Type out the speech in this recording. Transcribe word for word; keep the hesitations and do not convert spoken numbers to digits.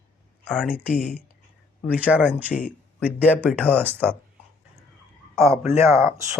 आणि ती विचारांची विद्यापीठं असतात. आपल्या.